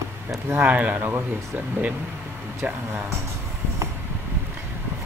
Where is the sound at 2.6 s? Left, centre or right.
Right.